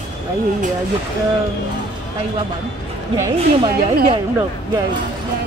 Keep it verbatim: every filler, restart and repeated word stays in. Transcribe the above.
Tại vì dịch Tây qua bển dễ nhưng mà dễ về cũng được về.